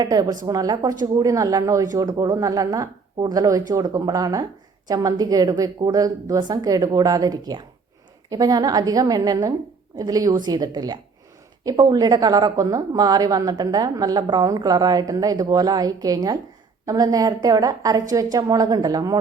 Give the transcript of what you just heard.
Table സ്പൂണല്ല, കുറച്ചുകൂടി നല്ലെണ്ണ ഒഴിച്ചു കൊടുക്കുകയുള്ളൂ. നല്ലെണ്ണ കൂടുതൽ ഒഴിച്ചു കൊടുക്കുമ്പോഴാണ് ചമ്മന്തി കൂടുതൽ ദിവസം കേടുകൂടാതിരിക്കുക. ഇപ്പം ഞാൻ അധികം എണ്ണയൊന്നും ഇതിൽ യൂസ് ചെയ്തിട്ടില്ല. ഇപ്പോൾ ഉള്ളിയുടെ കളറൊക്കെ ഒന്ന് മാറി വന്നിട്ടുണ്ട്, നല്ല ബ്രൗൺ കളറായിട്ടുണ്ട്. ഇതുപോലെ ആയിക്കഴിഞ്ഞാൽ നമ്മൾ നേരത്തെ അവിടെ അരച്ചു വെച്ച മുളകുണ്ടല്ലോ,